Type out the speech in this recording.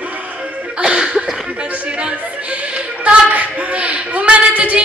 Перший раз. Так, в мене тоді.